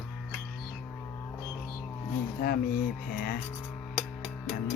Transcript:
นี่ถ้ามีแผล แบบนี้